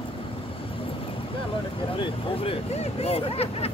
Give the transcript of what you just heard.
Over there. Over there. Go.